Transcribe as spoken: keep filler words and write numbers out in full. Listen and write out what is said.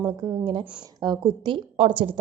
നമ്മൾക്ക് ഇങ്ങനെ കുത്തി ഉടച്ചെടുത്താൽ.